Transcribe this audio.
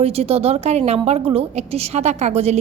পরিচিত দরকারি নাম্বারগুলো একটি সাদা কাগজে।